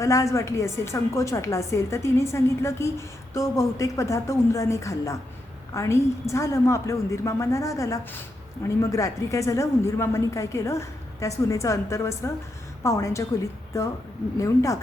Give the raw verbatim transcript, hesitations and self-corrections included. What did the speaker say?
लाज वाटली असेल, संकोच वाटला असेल, तर तिने सांगितलं की तो बहुतेक पदार्थ उंदराने खाल्ला. आणि झालं, मग आपल्या उंदीर मामांना राग आला. आणि मग रात्री काय झालं, उंदीर मामांनी काय केलं, त्या सुनेचं अंतर्वस्त्र पाहुण्यांच्या खोलीत नेऊन टाकलं.